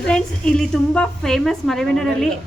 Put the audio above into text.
Friends, ಇಲ್ಲಿ ತುಂಬ famous ಮಲೆಬೆನ್ನೂರಲ್ಲಿ.